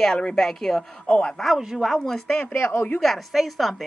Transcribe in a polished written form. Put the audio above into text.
Gallery back here. Oh, if I was you, I wouldn't stand for that. Oh, you got to say something.